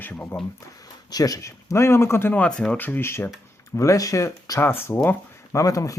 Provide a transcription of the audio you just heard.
Się mogą cieszyć. No i mamy kontynuację, oczywiście. W lesie czasu mamy tą